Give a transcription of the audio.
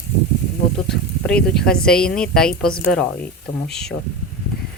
Бо тут прийдуть хазяїни та й позбирають, тому що.